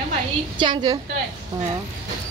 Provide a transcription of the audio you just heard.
210。这样子。对。哦。